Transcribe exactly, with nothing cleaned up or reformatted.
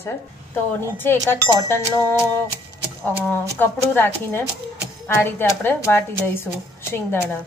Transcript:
છે. તો નીચે એકાદ કોટનનો કપડું રાખીને આ રીતે આપણે વાટી દઈશું શિંગદાણા.